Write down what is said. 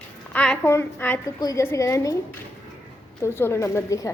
আর এখন আয়াত কই গেছে জানি, তো চলুন আমরা দেখে।